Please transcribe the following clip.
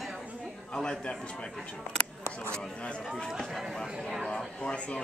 I like that perspective too. So guys, I appreciate you stopping by for a little while. Partho